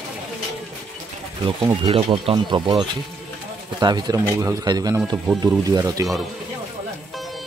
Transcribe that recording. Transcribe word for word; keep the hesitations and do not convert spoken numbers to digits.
ଲୋକଙ୍କ ଭିଡ଼ ବର୍ତ୍ତମାନ ପ୍ରବଳ ଅଛି। ତ ତା ଭିତରେ ମୁଁ ବି ଭାବୁଛି ଖାଇଦେବି, କାହିଁକିନା ମୋତେ ବହୁତ ଦୂରକୁ ଯିବାର ଅଛି ଘରକୁ।